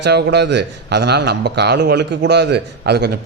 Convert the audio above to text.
ஆகக்கூடாது, அதனால் நம்ம காலும் வழுக்கக்கூடாது. அது கொஞ்சம்.